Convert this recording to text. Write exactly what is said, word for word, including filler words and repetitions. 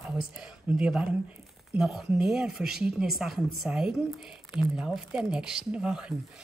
Aus. Und wir werden noch mehr verschiedene Sachen zeigen im Lauf der nächsten Wochen.